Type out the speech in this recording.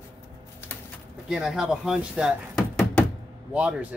Again, I have a hunch that water's